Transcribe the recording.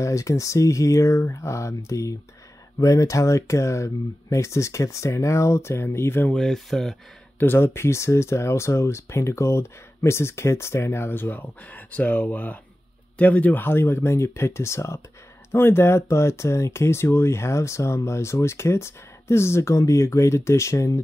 As you can see here, the red metallic makes this kit stand out, and even with those other pieces that I also painted gold, makes this kit stand out as well. So definitely do highly recommend you pick this up. Not only that, but in case you already have some Zoids kits, this is going to be a great addition